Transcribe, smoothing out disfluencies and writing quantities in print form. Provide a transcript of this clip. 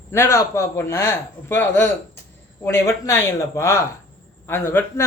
என்னடாப்பா பண்ண இப்போ, அதாவது உன்னை வெட்டினாங்கல்லப்பா, அந்த வெட்டின.